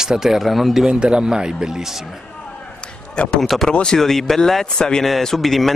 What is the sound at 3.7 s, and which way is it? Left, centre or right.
Speech, left.